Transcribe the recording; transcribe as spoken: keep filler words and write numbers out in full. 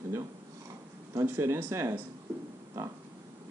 Entendeu? Então a diferença é essa, tá?